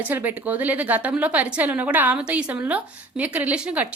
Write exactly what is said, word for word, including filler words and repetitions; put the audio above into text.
పరిచయాలు పెట్టుకోవద్దు. లేదా గతంలో పరిచయాలు ఉన్నా కూడా ఆమెతో ఈ సమయంలో మీ యొక్క రిలేషన్ కట్.